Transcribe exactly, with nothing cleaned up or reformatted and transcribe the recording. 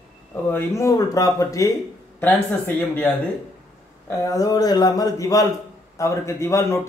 Immovable property transfer செய்ய முடியாது. அதோடு இல்லாமல் திவால், அவருக்கு திவால் நோட்டீஸ்.